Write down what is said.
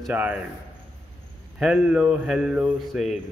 Child. Hello, hello, said.